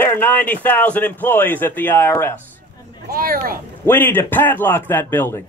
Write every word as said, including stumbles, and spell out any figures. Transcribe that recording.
There are ninety thousand employees at the I R S. Fire 'em. We need to padlock that building.